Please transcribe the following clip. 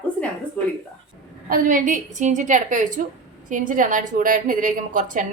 അപ്പൂസിനെ നമുക്ക് സ്കൂളിൽ വിടാം. അതിനുവേണ്ടി ചീനിച്ചട്ടി അടുപ്പേ വെച്ചു. ചീനിച്ചട്ടി നന്നായിട്ട് ചൂടായിട്ടുണ്ട്. ഇതിലേക്ക് നമുക്ക് കുറച്ച് എണ്ണ.